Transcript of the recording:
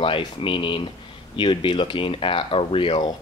Life, meaning you would be looking at a real